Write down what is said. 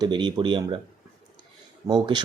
বেরিয়ে পড়ি আমরা। মৌকে।